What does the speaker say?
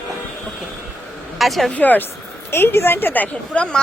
ওকে, আচ্ছা ভিউয়ার্স, এই ডিজাইনটা দেখেন, পুরো।